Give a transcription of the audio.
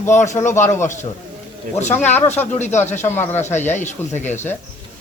বয়স হলো 12 বছর। ওর সঙ্গে আরও সব জড়িত আছে, সব মাদ্রাসায় যায় স্কুল থেকে এসে।